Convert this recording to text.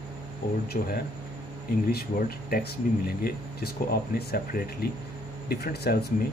और जो है English word text भी मिलेंगे, जिसको आपने separately different sales में।